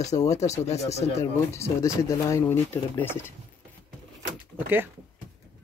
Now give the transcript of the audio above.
That's the water, so that's the center board. So this is the line, we need to replace it. Okay.